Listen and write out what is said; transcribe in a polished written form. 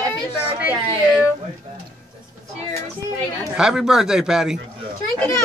Happy birthday. Thank you. Cheers. Happy birthday, Patty. Drink it up.